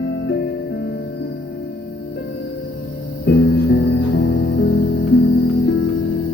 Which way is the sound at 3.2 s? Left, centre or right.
Left.